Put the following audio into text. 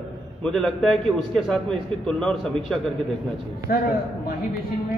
मुझे लगता है कि उसके साथ में इसकी तुलना और समीक्षा करके देखना चाहिए। सर, माही बेसिन में।